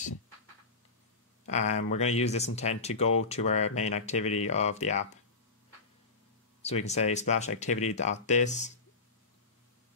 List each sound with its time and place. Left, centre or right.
1.4 s speech: centre
6.6 s speech: centre